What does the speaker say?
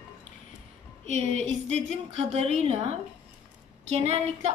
İzlediğim kadarıyla genellikle.